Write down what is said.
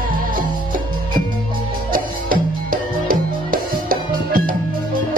(no speech)